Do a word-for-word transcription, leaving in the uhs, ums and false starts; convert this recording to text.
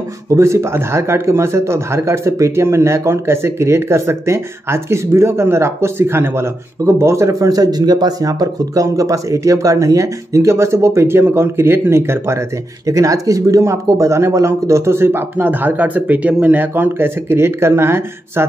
वो भी सिर्फ आधार कार्ड के मदद से। तो आधार कार्ड से पेटीएम में नया अकाउंट कैसे क्रिएट कर सकते हैं, आज की इस वीडियो के अंदर आपको सिखाने वाला हूँ। क्योंकि बहुत सारे फ्रेंड्स हैं जिनके पास यहाँ पर खुद का उनके पास एटीएम कार्ड नहीं है, जिनके पास से वो Paytm account create नहीं कर पा रहे थे। लेकिन आज की इस वीडियो में आपको बताने वाला हूँ कि दोस्तों सिर्फ अपना आधार कार्ड से पेटीएम में नया अकाउंट कैसे क्रिएट करना है, साथ।